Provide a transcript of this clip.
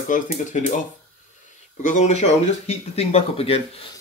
Guys, I think I turned it off. Because I want to show, I want to just heat the thing back up again.